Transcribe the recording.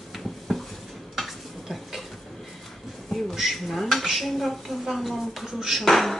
Tak. Już mam przygotowaną kruszonkę.